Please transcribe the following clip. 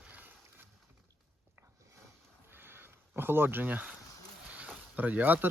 Охолодження радіатора.